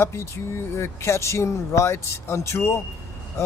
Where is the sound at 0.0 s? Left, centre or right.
Left.